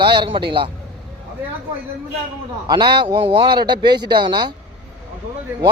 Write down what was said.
இறக்க மாட்டீங்களா? அண்ணா, உன் ஓனர்கிட்ட பேசிட்டாங்கண்ணா.